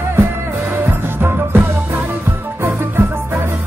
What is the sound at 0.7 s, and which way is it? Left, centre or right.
Music, right.